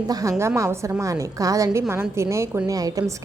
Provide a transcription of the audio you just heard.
ఇంత హంగామా అవసరమా అని. కాదండి, మనం తినే కొన్ని ఐటమ్స్.